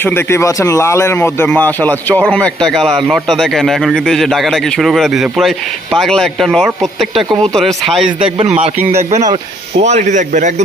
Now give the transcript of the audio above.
দেখতেই পাচ্ছেন লালের মধ্যে মাশাআল্লাহ চরম একটা কালার। নটটা দেখেন এখন কিন্তু এই যে ডাকাডাকি শুরু করে দিয়েছে, পুরাই পাগলা একটা নর। প্রত্যেকটা কবুতরের সাইজ দেখবেন, মার্কিং দেখবেন আর কোয়ালিটি দেখবেন একদম।